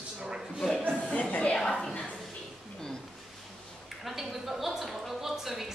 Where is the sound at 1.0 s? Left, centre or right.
Left.